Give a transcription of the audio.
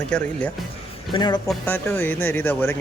എനിക്കറിയില്ല. പിന്നെ ഇവിടെ പൊട്ടാറ്റോ നേരെ ഇതേപോലെ.